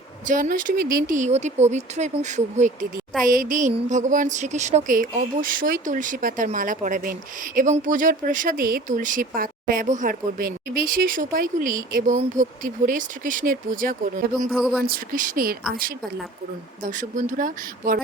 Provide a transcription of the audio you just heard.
জন্মাষ্টমীর দিনটি অতি পবিত্র এবং শুভ একটি দিন। তাই এই দিন ভগবান শ্রীকৃষ্ণকে অবশ্যই তুলসী পাতার মালা পরাবেন এবং পুজোর প্রসাদে তুলসী পাতা ব্যবহার করবেন। বিশেষ উপায়গুলি এবং ভক্তি ভরে শ্রীকৃষ্ণের পূজা করুন এবং ভগবান শ্রীকৃষ্ণের আশীর্বাদ লাভ করুন। দর্শক বন্ধুরা,